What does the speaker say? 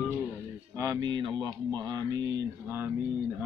آمين، اللهم آمين آمين.